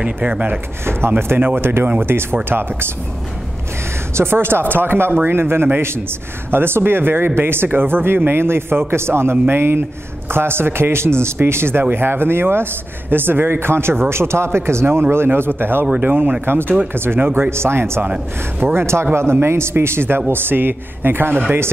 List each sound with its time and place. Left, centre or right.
0.0 s speech: right
0.8 s speech: right
4.1 s a man's voice: right
16.0 s speech: right